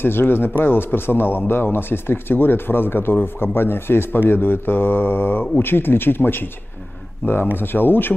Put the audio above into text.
Есть железное правило с персоналом, да, у нас есть три категории, это фраза, которую в компании все исповедуют. Учить, лечить, мочить. Да, мы сначала учим.